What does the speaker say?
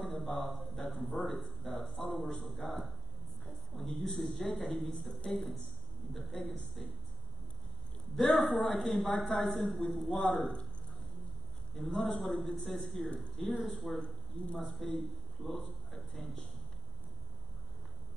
About the converted, the followers of God. When he uses Jacob, he means the pagans in the pagan state. Therefore, I came baptizing with water. And notice what it says here. Here's where you must pay close attention.